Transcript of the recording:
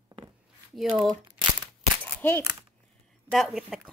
You tape that with the